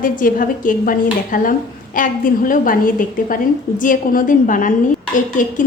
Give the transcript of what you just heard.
যেভাবে কেক বানিয়ে দেখালাম, একদিন হলেও বানিয়ে দেখতে পারেন। যে কোনো দিন বানাননি এই কেক।